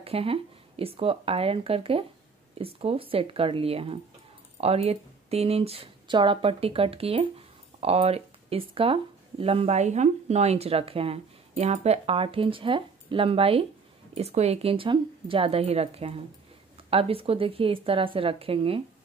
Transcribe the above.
रखे हैं, इसको आयरन करके इसको सेट कर लिए हैं। और ये 3 इंच चौड़ा पट्टी कट किए और इसका लंबाई हम 9 इंच रखे हैं। यहाँ पे 8 इंच है लंबाई, इसको 1 इंच हम ज़्यादा ही रखे हैं। अब इसको देखिए इस तरह से रखेंगे।